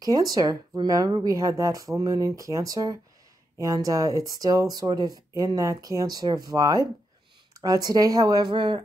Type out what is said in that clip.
Cancer. Remember, we had that full moon in Cancer, and it's still sort of in that Cancer vibe. Today, however,